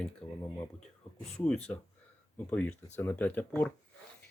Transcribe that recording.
Воно, мабуть, фокусується. Ну, повірте, це на 5 опор.